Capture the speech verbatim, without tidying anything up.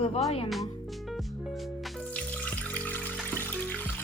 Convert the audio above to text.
Вливаємо.